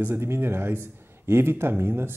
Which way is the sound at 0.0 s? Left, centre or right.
Right.